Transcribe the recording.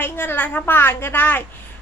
เงินรัฐบาลก็ได้